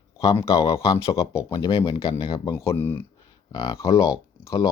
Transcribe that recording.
ความเก่ากับความสกปรกมันจะไม่เหมือนกันนะครับ บางคนเขาหลอก